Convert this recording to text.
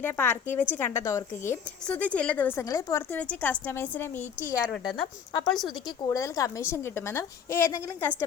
പാർക്കിൽ വെച്ച് കണ്ടതോർക്കുകയും സുധി ചില ദിവസങ്ങളിൽ പുറത്ത് വെച്ച് കസ്റ്റമേഴ്സിനെ മീറ്റ് ചെയ്യാറുണ്ടെന്നും അപ്പോൾ സുധിക്ക് കൂടുതൽ കമ്മീഷൻ കിട്ടുമെന്നും ഏതെങ്കിലും കസ്റ്റമർ.